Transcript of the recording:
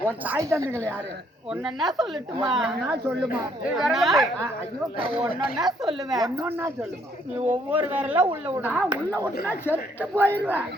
உன் தாய் தந்தைகள் யாரு? ஒன்னொன்னா சொல்லட்டுமா? ஒன்னொன்னா சொல்லுமா. ஐயோ, ஒன்னொன்னா சொல்லுவேன். ஒன்னொன்னா சொல்லுமா. நீ ஒவ்வொரு விரலா உள்ள விடு. நான் உள்ள விட்டுனா செத்து போயிருவேன்.